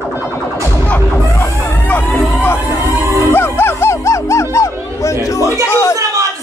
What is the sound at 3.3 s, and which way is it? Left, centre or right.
Music, left.